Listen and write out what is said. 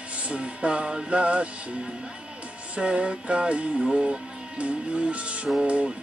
素晴らしい世界を一緒。